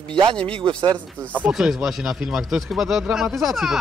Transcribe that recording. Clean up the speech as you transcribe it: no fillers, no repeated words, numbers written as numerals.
Wbijanie igły w serce to jest... A po co jest właśnie na filmach? To jest chyba dla dramatyzacji po